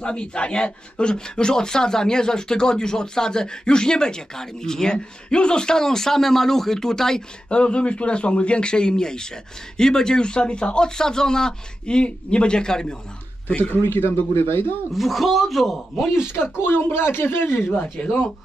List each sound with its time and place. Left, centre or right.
0.0 s speech: left
7.4 s speech: left
13.7 s speech: left
15.0 s a man's voice: centre
16.5 s speech: left
17.7 s speech: left